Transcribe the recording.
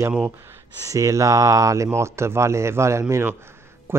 Vediamo se l'emote vale almeno.